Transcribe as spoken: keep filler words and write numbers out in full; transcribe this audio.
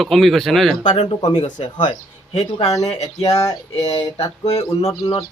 কমি গৈছে নহয় জানো? উৎপাদনটো কমি গৈছে, হয়। সেইটো কাৰণে এতিয়া তাতকৈ উন্নত উন্নত।